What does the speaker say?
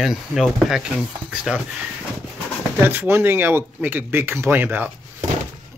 And no packing stuff. That's one thing I would make a big complaint about.